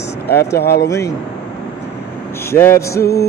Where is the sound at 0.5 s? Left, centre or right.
Left.